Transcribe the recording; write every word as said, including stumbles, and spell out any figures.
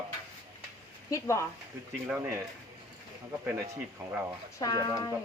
คิดบ่ คือจริงแล้วเนี่ย มันก็เป็นอาชีพของเรา ใช่ ผู้ใหญ่บ้านก็